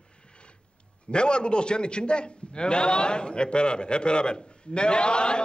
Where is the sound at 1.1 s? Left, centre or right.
Left.